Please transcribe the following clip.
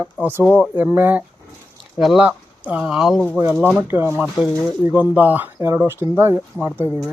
ಹಸು, ಎಮ್ಮೆ ಎಲ್ಲ, ಹಾಲು ಎಲ್ಲನೂ ಮಾಡ್ತಾಯಿದ್ದೀವಿ. ಈಗೊಂದು 2 ವರ್ಷದಿಂದ ಮಾಡ್ತಾಯಿದ್ದೀವಿ.